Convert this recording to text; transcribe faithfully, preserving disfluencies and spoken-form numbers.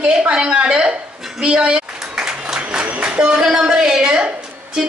K Panangad B O. Token number ഏഴ്.